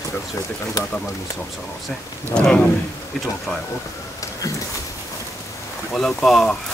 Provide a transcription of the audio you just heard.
Kan sawi te kan zata mal min sawm sak rawh se. I tawngtai ang u. Aw Lalpa.